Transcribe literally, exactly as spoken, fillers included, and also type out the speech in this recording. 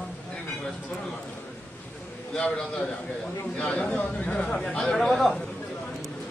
एक मिनट, ले आ बेटा, अंदर आ जा, आगे आ जा, यहाँ आ जा। आ जा बेटा।